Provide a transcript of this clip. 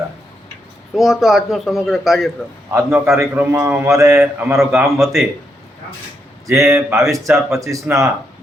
શું હતો આજનો સમગ્ર કાર્યક્રમ? આજનો કાર્યક્રમમાં અમારો ગામ વતી જે 22/4/25ના.